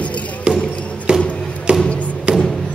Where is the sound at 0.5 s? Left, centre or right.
Right.